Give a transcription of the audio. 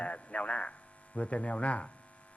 แนวหน้า เหลือแต่แนวหน้า